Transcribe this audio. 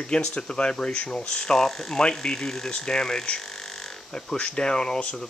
Against it, the vibration will stop. It might be due to this damage. If I push down, also the